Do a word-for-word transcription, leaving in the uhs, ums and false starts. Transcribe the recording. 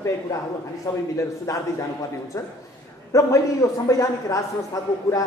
कुराहरू हामी सबै मिलेर सुधार्दै जानुपर्ने हुन्छ। र मैले यो संवैधानिक राज संस्थाको कुरा।